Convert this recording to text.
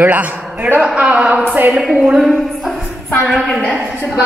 ഇവിടെ ഔട്ട് സൈഡിൽ പൂളും സാധനങ്ങളൊക്കെ ഉണ്ട്.